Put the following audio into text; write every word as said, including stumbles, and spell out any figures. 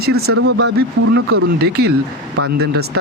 सर्व बाबी पूर्ण करून देखील पांदन रस्ता.